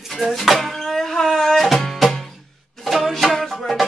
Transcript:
Let's fly high. The sun shines when.